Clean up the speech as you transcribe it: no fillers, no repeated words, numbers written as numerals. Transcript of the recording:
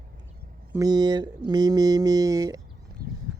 มี